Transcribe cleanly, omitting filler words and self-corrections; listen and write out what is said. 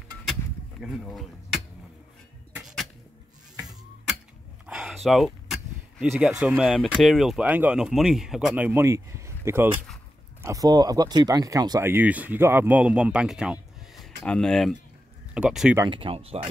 So, need to get some materials, but I ain't got enough money. I've got no money because I thought I've got two bank accounts that I use. You got to have more than one bank account, and I've got two bank accounts that I